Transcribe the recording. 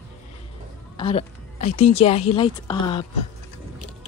I think, yeah, he lights up.